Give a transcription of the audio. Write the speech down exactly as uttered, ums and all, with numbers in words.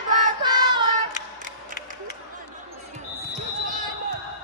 Power!